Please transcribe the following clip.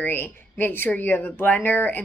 Make sure you have a blender and